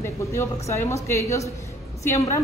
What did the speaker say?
De cultivo, porque sabemos que ellos siembran.